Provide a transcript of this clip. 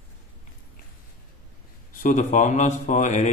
So the formulas for